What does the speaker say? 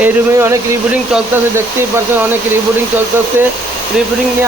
এই রুমে অনেক রিপোর্টিং চলতেছে, দেখতেই পাচ্ছেন অনেক রিপোর্টিং চলতেছে। রিপোর্টিং নিয়ে।